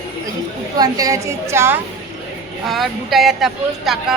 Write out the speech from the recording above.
ওই যে কুটু আনতে গেছে চা আর বুটাইয়া তাপস টাকা।